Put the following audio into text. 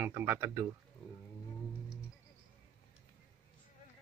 Tempat teduh.